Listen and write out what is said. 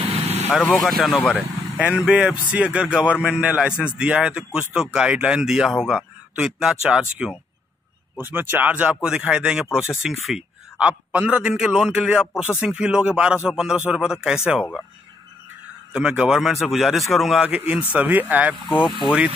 अरबों का टर्नओवर है। NBFC अगर गवर्नमेंट ने लाइसेंस दिया है तो कुछ तो गाइडलाइन दिया होगा, तो इतना चार्ज क्यों? उसमें चार्ज आपको दिखाई देंगे, प्रोसेसिंग फ़ी। आप 15 दिन के लोन के लिए आप प्रोसेसिंग फ़ी लोगे 1200-1500 रुपये, तो कैसे होगा? तो मैं गवर्नमेंट से गुजारिश करूंगा कि इन सभी ऐप को पूरी।